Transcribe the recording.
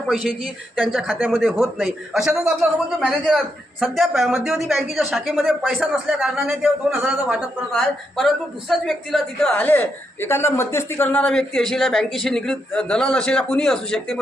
पैशाची त्यांच्या खात्यामध्ये होत नाही. अशातच आपल्यासोबत जे मॅनेजर आहेत, सध्या मध्यवर्ती बँकेच्या शाखेमध्ये पैसा नसल्या कारणाने ते 2000चं वाटप करत आहेत, परंतु दुसऱ्याच व्यक्तीला तिथं आले, एखादा मध्यस्थी करणारा व्यक्ती असेल, या बँकेशी निगडीत दलाल असेल, कुणी असू शकते.